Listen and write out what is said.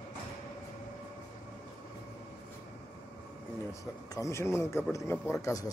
நீங்கள் கமிஷன் பண்ணதுக்கப்புறம் எடுத்திங்கன்னா போகிற காசு.